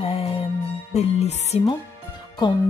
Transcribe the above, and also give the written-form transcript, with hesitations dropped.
Bellissimo, con